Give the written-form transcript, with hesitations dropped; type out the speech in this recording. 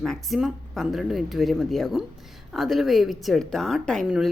Maximum 12 minute വരെ മതിയാകും. അതിൽ വേവിച്ചെടുത്ത് ആ ടൈമിനുള്ളിൽ.